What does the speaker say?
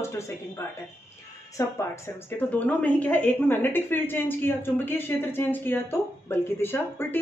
और second part है, सब पार्ट्स है उसके। तो दोनों में ही क्या है, एक में magnetic field change किया, चुंबकीय क्षेत्र चेंज किया तो बल की दिशा उल्टी।